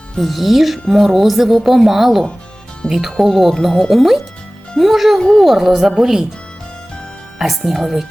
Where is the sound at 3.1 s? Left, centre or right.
Centre.